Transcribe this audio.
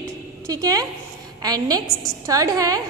ठीक है। And next third है।